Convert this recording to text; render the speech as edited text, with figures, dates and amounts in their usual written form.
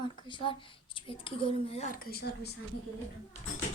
Arkadaşlar, hiçbir etki görünmedi. Arkadaşlar, bir saniye geliyorum.